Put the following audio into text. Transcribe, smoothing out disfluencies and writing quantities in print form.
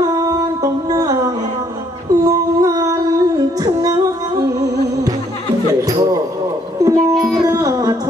านต้องนั่ง งงงันชะงัก เสด็จพ่อ มองราช